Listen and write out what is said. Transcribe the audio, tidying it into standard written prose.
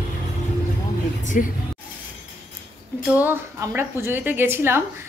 দেখছে। তো আমরা পুজো দিতে গেছিলাম।